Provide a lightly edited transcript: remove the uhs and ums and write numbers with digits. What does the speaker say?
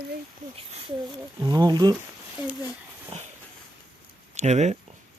Eve gitmek istiyorum. Ne oldu? Eve. Eve.